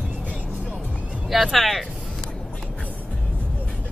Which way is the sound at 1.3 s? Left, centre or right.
Centre.